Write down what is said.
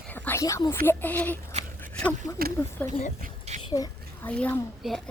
A ja mówię, ej, szaman się. A ja mówię,